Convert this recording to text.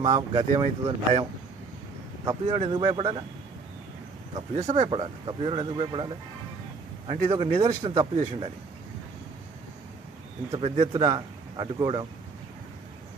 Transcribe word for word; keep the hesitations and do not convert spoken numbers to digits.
మా గతి ఏమవుతుందని భయం. తప్పు చేయడం ఎందుకు భయపడాలి? తప్పు చేస్తే భయపడాలి, తప్పు చేయడం ఎందుకు భయపడాలి అంటే ఇది ఒక నిదర్శనం తప్పు చేసిండని. ఇంత పెద్ద ఎత్తున అడ్డుకోవడం.